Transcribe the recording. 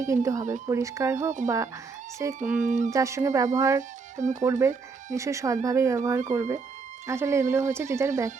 কিন্তু হবে, পরিষ্কার হোক বা সে যার সঙ্গে ব্যবহার তুমি করবে নিশ্চয়ই সৎভাবেই ব্যবহার করবে। আসলে এগুলো হচ্ছে যে যার।